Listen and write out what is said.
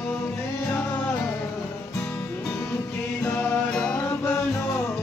मेरा, तुम किनारा बनो।